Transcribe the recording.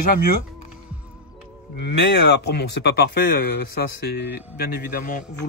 Déjà mieux. Mais après, bon, c'est pas parfait, ça c'est bien évidemment, vous.